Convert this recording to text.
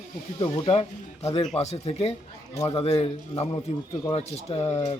প্রকৃত ভোটার তাদের পাশে থেকে আমরা তাদের নাম নথিভুক্ত করার চেষ্টা।